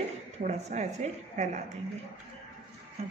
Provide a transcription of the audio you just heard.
थोड़ा सा ऐसे फैला देंगे।